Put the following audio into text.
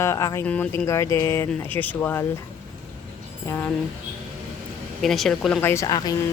Aking munting garden as usual. Yan. Pinasyal ko lang kayo sa aking